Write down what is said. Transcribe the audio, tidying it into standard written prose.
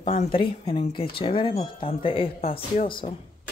Pantry, miren qué chévere, bastante espacioso.